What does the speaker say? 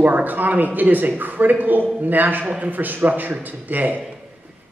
Our economy. It is a critical national infrastructure today.